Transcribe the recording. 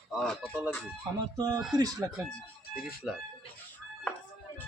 হ্যাঁ, কত লাগবে? আমার তো 30 লাখ লাগছে। 30 লাখ।